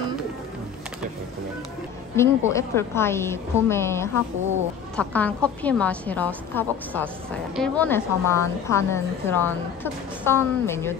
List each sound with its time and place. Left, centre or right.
2.1 s a woman's voice: centre